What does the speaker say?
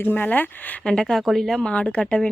இதுக்கு மேலே வெண்டைக்காய் கொல்லையில் மாடு கட்ட.